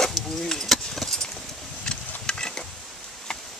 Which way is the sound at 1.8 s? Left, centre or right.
Centre.